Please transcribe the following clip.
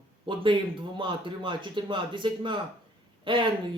Одним, двома, трьома, чотирма, 10, енною.